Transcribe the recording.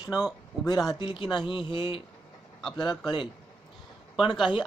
उभे राहतील की नाही हे आपल्याला कळेल, पण काही.